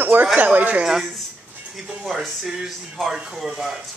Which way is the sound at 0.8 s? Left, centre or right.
Centre.